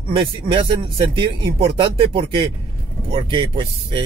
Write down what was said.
Me hacen sentir importante porque pues.